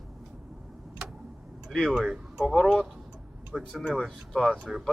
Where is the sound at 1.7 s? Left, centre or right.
Centre.